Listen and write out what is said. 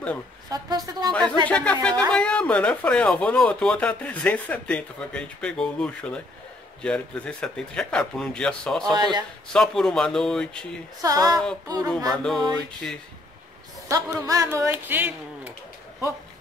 Só pra você tomar um café Mas não tinha café da manhã, mano. Aí eu falei, ó, vou no outro. O outro era 370, foi que a gente pegou o luxo, né? Diário 370 já é caro, por um dia só, só por uma noite. Só por uma noite. Só por uma noite. Oh.